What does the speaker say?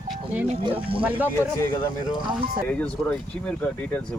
నేను మీరు కదా మీరు. అవును సార్. పేజెస్ కూడా ఇచ్చి మీరు డీటెయిల్స్.